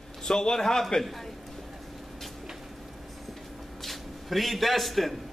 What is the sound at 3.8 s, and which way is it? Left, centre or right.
A man's voice, centre.